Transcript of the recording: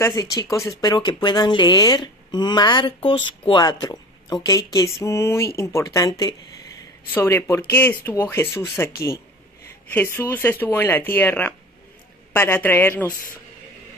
Y chicos, espero que puedan leer Marcos 4, ¿ok? Que es muy importante sobre por qué estuvo Jesús aquí. Jesús estuvo en la tierra para traernos